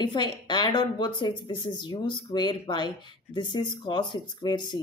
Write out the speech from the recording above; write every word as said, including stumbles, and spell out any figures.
If I add on both sides, this is u square by this is cos h square c.